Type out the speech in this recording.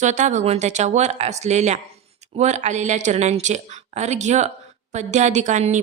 स्वतः भगवंताच्या वर आलेल्या चरणांचे अर्घ्य पद्यादिकांनी.